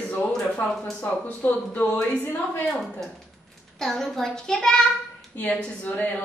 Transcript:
Tesoura, fala pro pessoal, custou R$ 2,90. Então não pode quebrar. E a tesoura é